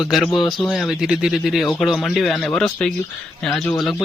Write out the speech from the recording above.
ગરબો શું હે, હવે ધીરે ધીરે ધીરે ઓગળવા માંડ્યો અને વરસ થઈ ગયું. ને આ જો લગભગ.